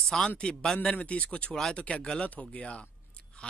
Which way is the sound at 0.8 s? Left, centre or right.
Left.